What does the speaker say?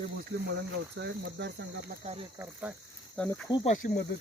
भोसले मळणगावचं आहे, मतदारसंघातला कार्यकर्ता आहे, त्यानं खूप अशी मदत.